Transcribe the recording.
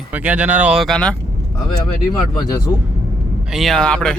ક્યાં જનારો હવે કાના? હવે અમે ડીમાર્ટમાં જશું. અહીંયા આપણે.